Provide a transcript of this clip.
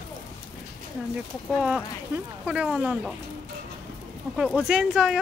なんでここは、これはなんだ。これおぜんざい屋。